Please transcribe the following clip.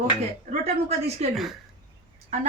Okay, రొట్టె ముక్క తీసుకెళ్ళు.